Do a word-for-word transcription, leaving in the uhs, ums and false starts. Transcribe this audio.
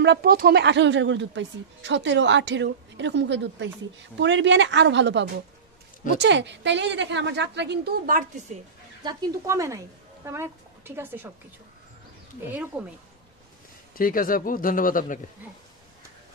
আমরা প্রথমে আঠারো লিটার করে দুধ পাইছি, সতেরো আঠেরো এরকম করে দুধ পাইছি। পরের বিয়ানে আরো ভালো পাবো, বুঝছেন? তাইলে এই যে দেখেন আমার যাত্রা কিন্তু বাড়তেছে, জাত কিন্তু কমে নাই, তার মানে ঠিক আছে সবকিছু এরকমই। ঠিক আছে আপু, ধন্যবাদ আপনাকে। হ্যাঁ।